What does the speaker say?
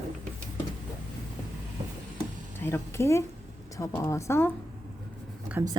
자, 이렇게 접어서 감싸.